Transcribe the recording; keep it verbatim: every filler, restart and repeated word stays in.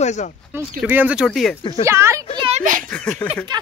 ऐसा, क्योंकि हमसे छोटी है। यार ये।